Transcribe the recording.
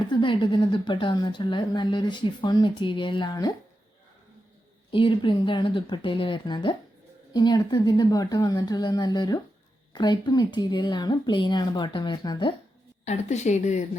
അടുത്തതായിട്ട് ഇതിന്റെ ദുപ്പട്ട വന്നിട്ടുള്ളത് നല്ലൊരു ഷിഫോൺ മെറ്റീരിയലാണ്. ഈ ഒരു പ്രിന്റാണ് ദുപ്പട്ടയിൽ വരുന്നത്. ഇനി അടുത്ത ഇതിന്റെ ബോട്ടം വന്നിട്ടുള്ളത് നല്ലൊരു ക്രൈപ്പ് മെറ്റീരിയലാണ്. പ്ലെയിൻ ആണ് ബോട്ടം വരുന്നത്. അടുത്ത ഷെയ്ഡ് വരുന്നത്.